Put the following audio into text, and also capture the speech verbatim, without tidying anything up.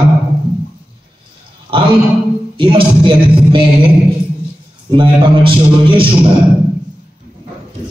Αν είμαστε διατεθειμένοι να επαναξιολογήσουμε.